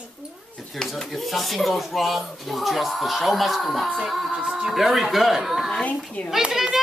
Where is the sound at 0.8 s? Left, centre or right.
Centre.